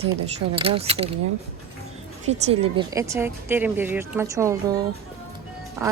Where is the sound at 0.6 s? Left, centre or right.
Centre.